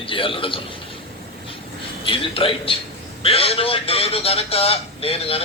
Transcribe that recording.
చేయాలని అడుగుతున్నాం. Is it right? నేను గనక.